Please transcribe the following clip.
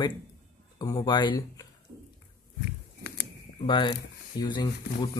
A mobile by using boot.